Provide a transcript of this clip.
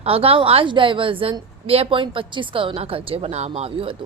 અગાઉ આ જ ડાયવર્ઝન 2.25 કરોડના ખર્ચે બનાવવામાં આવ્યું હતું.